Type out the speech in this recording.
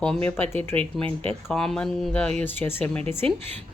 Homeopathy treatment కామన్గా use చేసే medicine.